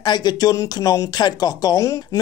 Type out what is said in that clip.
ឯកជនក្នុងខេត្តកោះកុង។